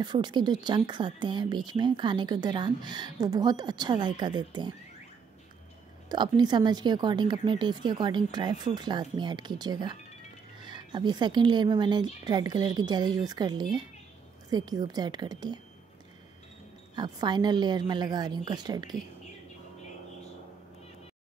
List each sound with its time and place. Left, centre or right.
0.0 s speech: centre
6.0 s speech: centre
16.9 s speech: centre